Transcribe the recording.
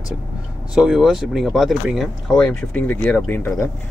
So viewers, இப்போ நீங்கள் பார்த்துருப்பீங்க how I am shifting the gear அப்படின்றத.